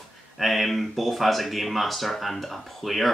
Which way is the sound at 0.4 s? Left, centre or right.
Centre.